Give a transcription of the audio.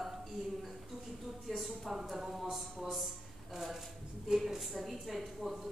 In tukaj tudi jaz upam, da bomo skozi te predstavitve tako.